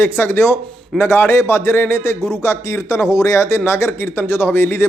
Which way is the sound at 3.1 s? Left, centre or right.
Left.